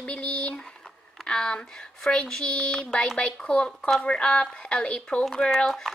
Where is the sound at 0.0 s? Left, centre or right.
Centre.